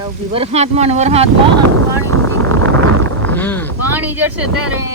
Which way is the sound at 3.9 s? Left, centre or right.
Centre.